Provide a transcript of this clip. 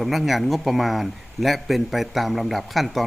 ำนักงานงบประมาณ และเป็นไปตามลำดับขั้นตอน